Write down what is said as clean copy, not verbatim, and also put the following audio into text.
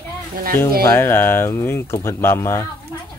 Chứ không phải là miếng cục thịt bằm mà.